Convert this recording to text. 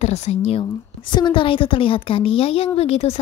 Tersenyum. Sementara itu terlihat Kania yang begitu